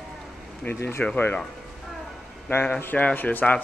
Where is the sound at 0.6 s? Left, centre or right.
Left.